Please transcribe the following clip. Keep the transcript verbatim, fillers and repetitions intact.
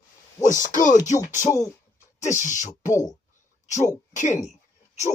What's good, YouTube? This is your boy, Drew Kenny. Drew.